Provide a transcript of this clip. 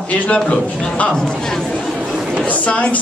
Et je la bloque. 1, 5,